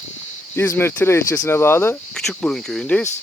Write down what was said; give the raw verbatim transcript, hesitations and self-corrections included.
İzmir Tire ilçesine bağlı Küçükburun köyündeyiz.